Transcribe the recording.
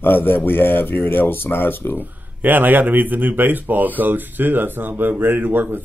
that we have here at Elliston High School. Yeah, and I got to meet the new baseball coach, too. I was ready to work with